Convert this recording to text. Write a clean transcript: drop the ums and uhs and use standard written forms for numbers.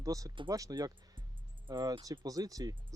Досить побачно, як ці позиції.